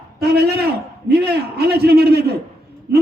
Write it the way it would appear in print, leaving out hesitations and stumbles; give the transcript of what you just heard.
ತಾವೆಲ್ಲರೂ ನೀವೇ ಆಲೋಚನೆ ಮಾಡಬೇಕು.